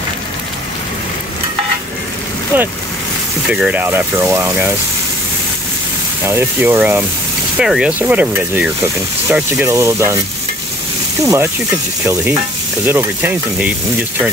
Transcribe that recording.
But you figure it out after a while, guys. Now, if your asparagus or whatever veggie you're cooking starts to get a little done too much, you can just kill the heat, because it'll retain some heat and just turn